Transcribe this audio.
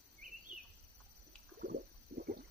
(no speech)